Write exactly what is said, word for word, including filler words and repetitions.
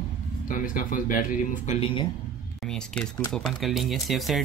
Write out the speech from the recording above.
तो हम इसका first battery remove कर लेंगे, हम इसके स्क्रूज ओपन कर लेंगे। Safe side.